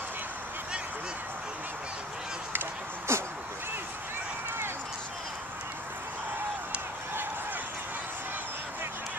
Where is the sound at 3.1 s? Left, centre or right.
Right.